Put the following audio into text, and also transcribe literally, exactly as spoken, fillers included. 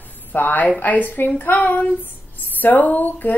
Five ice cream cones. So good.